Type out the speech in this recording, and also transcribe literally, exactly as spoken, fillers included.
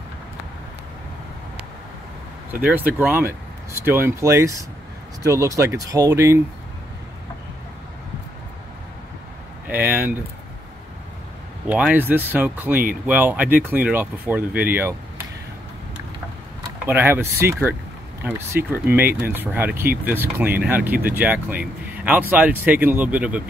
So there's the grommet, still in place, still looks like it's holding. And why is this so clean? Well, I did clean it off before the video, but I have a secret. I have a secret maintenance for how to keep this clean and how to keep the jack clean. Outside, it's taken a little bit of a